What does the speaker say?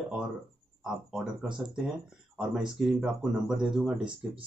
और आप ऑर्डर कर सकते हैं। और मैं स्क्रीन पे आपको नंबर दे दूंगा, डिस्क्रिप्शन।